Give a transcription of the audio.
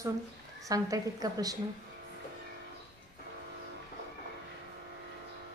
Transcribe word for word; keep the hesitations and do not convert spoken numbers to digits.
सांगता येतात का प्रश्न?